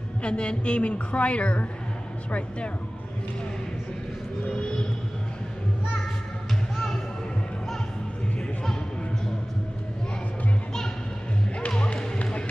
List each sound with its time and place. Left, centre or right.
0.2 s a woman's voice: left
4.5 s music: left
11.7 s music: left